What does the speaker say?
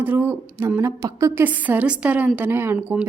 ನಮ್ಮನ್ನು ಪಕ್ಕಕ್ಕೆ ಸರಿಸ್ತಾರೆ ಅಂತಲೇ ಅನ್ಕೊಬೇಕು.